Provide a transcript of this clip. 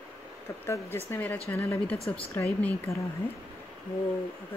तब तक जिसने मेरा चैनल अभी तक सब्सक्राइब नहीं करा है वो अगर।